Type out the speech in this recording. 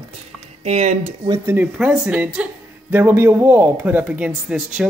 And with the new president, there will be a wall put up against this Chile.